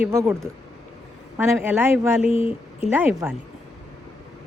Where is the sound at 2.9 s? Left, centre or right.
Centre.